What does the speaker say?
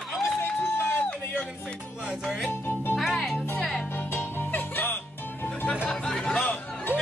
I'm gonna say two lines and then you're gonna say two lines, all right? All right, let's do it.